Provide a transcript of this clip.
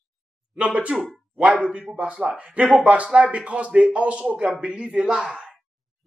Number two, why do people backslide? People backslide because they also can believe a lie.